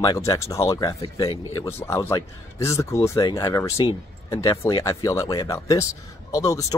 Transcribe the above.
Michael Jackson holographic thing. I was like, this is the coolest thing I've ever seen. And definitely I feel that way about this. Although the story